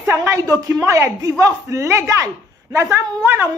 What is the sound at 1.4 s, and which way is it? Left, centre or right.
A woman's voice, right.